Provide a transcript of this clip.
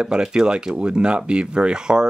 But I feel like it would not be very hard.